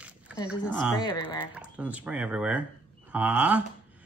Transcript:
And it doesn't spray everywhere. Doesn't spray everywhere. Huh?